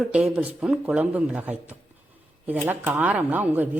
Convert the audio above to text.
Table spoon குழம்பு மிளகாய்த்தூள். இதெல்லாம் காரம்லாம் உங்கள்